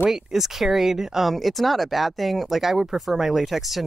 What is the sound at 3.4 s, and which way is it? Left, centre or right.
Speech, centre.